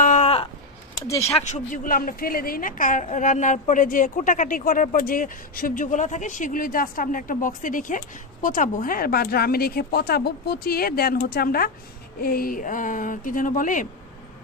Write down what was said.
যে শাক সবজিগুলো আমরা ফেলে দিই না, রান্নার পরে যে কোটাকাটি করার পর যে সবজিগুলো থাকে সেগুলো জাস্ট আমরা একটা বক্সে রেখে পচাবো, হ্যাঁ, বা ড্রামে রেখে পচাবো। পচিয়ে দেন হচ্ছে আমরা এই কি যেন বলে।